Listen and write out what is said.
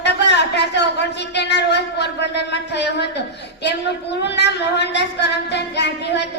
October 1869ના રોજ પોરબંદરમાં થયો હતો. તેમનું પૂરું નામ મોહનદાસ કરમચંદ ગાંધી હતું.